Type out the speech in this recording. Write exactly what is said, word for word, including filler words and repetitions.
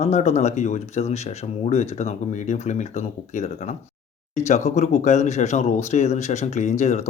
നന്നായിട്ടൊന്ന് ഇളക്കി യോജിപ്പിച്ചതിന് ശേഷം മൂടി വെച്ചിട്ട് നമുക്ക് മീഡിയം ഫ്ലെയിമിലിട്ടൊന്ന് കുക്ക് ചെയ്തെടുക്കണം. ഈ ചക്കക്കുരു കുക്കായതിനു ശേഷം റോസ്റ്റ് ചെയ്തതിന് ശേഷം ക്ലീൻ ചെയ്തെടുത്ത്.